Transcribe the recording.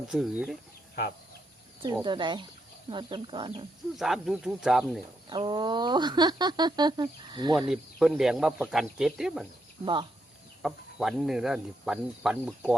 ซื้ออยู่เด้ ครับ ซื้อตัวใดงวดก่อนๆ 3003 เนี่ย โอ้ งวดนี้เพิ่นแดงมาประกัน 7 เด้มัน บ่ กับฝันนี่นะ นี่ฝันเมื่อก่